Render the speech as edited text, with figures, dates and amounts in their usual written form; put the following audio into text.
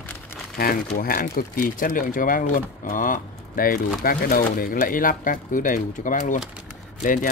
Hàng của hãng cực kỳ chất lượng cho các bác luôn. Đó, đầy đủ các cái đầu để lẫy lắp các thứ đầy đủ cho các bác luôn. Lên cho em.